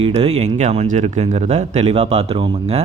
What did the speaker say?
வீடு எங்கே அமைஞ்சிருக்குங்கிறத தெளிவாக பார்த்துருவோமுங்க.